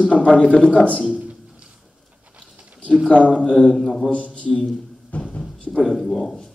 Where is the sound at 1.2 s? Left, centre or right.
Right.